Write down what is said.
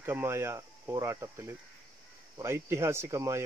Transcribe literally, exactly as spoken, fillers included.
മായ പോരാട്ടത്തിൽ ഒരു ഐതിഹാസികമായ.